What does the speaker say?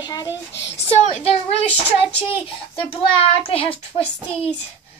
Hat is. So they're really stretchy. They're black. They have twisties.